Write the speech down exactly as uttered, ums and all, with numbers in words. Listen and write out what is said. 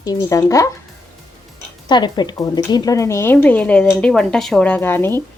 ఈ విధంగా తడిపి పెట్టుకోండి. దీంట్లో నేను ఏం వేయలేదండి, వంట సోడా కానీ.